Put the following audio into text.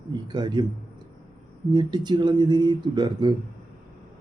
ഈ കാര്യം ഞെട്ടിച്ചു കളഞ്ഞതിനെ തുടർന്ന്.